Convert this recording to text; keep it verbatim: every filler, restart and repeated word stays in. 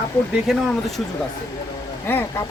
কাপড় দেখে নেওয়ার মতো সুযোগ আছে। হ্যাঁ, কাপড়।